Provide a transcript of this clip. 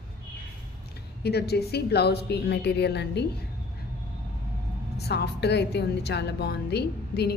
ఇది వచ్చేసి blouse material అండి. సాఫ్ట్గా అయితే ఉంది, చాలా బాగుంది. దీనికి.